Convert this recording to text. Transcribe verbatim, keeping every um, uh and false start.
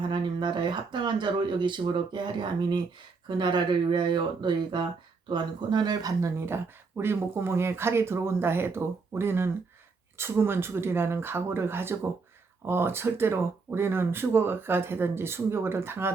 하나님 나라에 합당한 자로 여기심을 얻게 하려 함이니 그 나라를 위하여 너희가 또한 고난을 받느니라. 우리 목구멍에 칼이 들어온다 해도 우리는 죽으면 죽으리라는 각오를 가지고 어, 절대로 우리는 휴거가 되든지 순교를 당하.